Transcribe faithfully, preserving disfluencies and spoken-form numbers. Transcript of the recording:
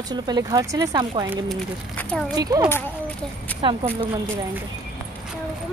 चलो पहले घर चले, शाम को आएंगे मंदिर, ठीक है? शाम को हम लोग मंदिर आएंगे।